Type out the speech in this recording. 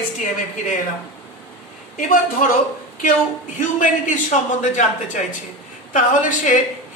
STM এ ফিরে এলাম। এবার ধরো কেউ হিউম্যানিটিজ সম্বন্ধে জানতে চাইছে, তাহলে সে